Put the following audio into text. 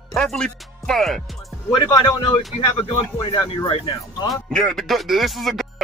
Perfectly fine. What if I don't know if you have a gun pointed at me right now, huh? Yeah, this is a gun.